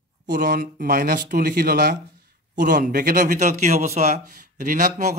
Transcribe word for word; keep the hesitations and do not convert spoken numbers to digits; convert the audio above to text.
পূৰণ minus two লিখি ল'লা, পূৰণ ব্ৰেকেটৰ ভিতৰত কি হ'ব চোৱা, ঋণাত্মক।